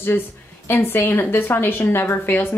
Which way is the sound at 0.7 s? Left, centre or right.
Left.